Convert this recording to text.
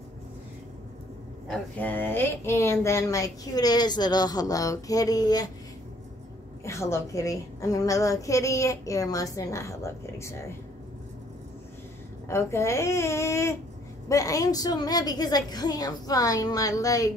Okay, and then my cutest little Hello Kitty. Hello Kitty. I mean, my little kitty earmuffs. They're not Hello Kitty, sorry. Okay. But I am so mad because I can't find my leg.